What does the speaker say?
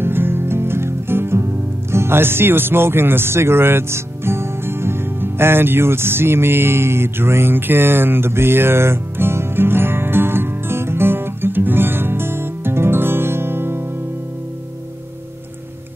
I see you smoking the cigarette, and you'll see me drinking the beer.